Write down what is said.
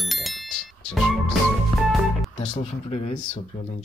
That threshold. So that's all from today, guys. Hope you all enjoyed.